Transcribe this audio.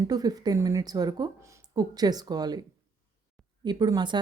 10 to 15 minutes వరకు cook చేసుకోవాలి. ఇప్పుడు మసాలా.